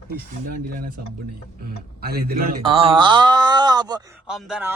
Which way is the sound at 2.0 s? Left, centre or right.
Right.